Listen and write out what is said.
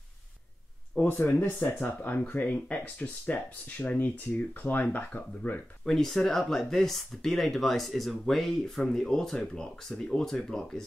Also in this setup, I'm creating extra steps should I need to climb back up the rope. When you set it up like this, the belay device is away from the Autobloc, so the Autobloc is